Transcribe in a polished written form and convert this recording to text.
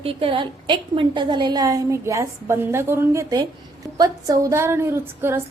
कराल. 1 मिनिटं झालेला आहे, मी गॅस बंद करून घेते. खूपच चवदार आणि रुचकर.